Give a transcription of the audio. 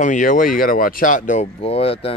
Coming your way, you gotta watch out though, boy. That